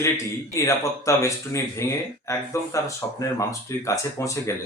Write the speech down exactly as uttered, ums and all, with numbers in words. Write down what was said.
ছেলেটি নিরাপত্তা বেষ্টনী ভেঙে একদম তার স্বপ্নের মানুষটির কাছে পৌঁছে গেলে।